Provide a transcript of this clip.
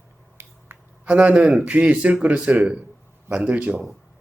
하나는 귀 쓸 그릇을 만들죠.